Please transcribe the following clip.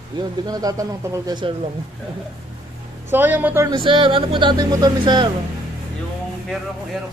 Yun, di ko natatanong tungkol kay Sir Long. So, yung motor ni Sir, ano po dating motor ni Sir? Yung meron akong Aerox.